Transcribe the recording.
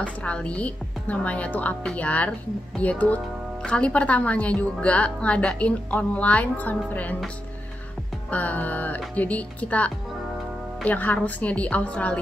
Australia, namanya tuh Apiar. Dia tuh kali pertamanya juga ngadain online conference. Jadi kita yang harusnya di Australia.